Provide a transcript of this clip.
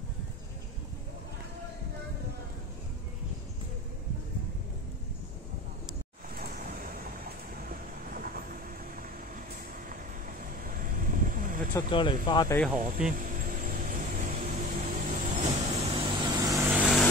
出咗嚟花地河邊。